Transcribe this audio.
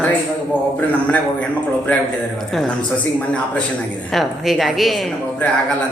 ಇವಾಗ ಒಬ್ರು ನಮ್ಮ ಮನೆಗೆ ಹೆಣ್ಮಕ್ಳು ಒಬ್ಬರೇ ಆಗ್ಬಿಟ್ಟಿದ್ದಾರೆ ಇವಾಗ. ನಮ್ಮ ಸೊಸಿಗೆ ಮೊನ್ನೆ ಆಪರೇಷನ್ ಆಗಿದೆ. ಹೀಗಾಗಿ ಒಬ್ಬರೇ ಆಗಲ್ಲ.